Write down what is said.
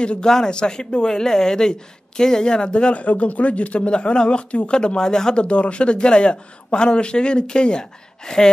Ghana saaxiib dhow ay la eeday. Kenya ayaana dagaal xoogan kula jirta madaxweynaha waqtiguu ka dhammaaday hadda doorashada galaya, waxaana la sheegay in Kenya.